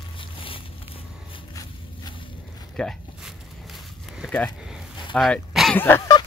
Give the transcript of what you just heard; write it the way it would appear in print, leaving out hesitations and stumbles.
Okay. Okay. All right.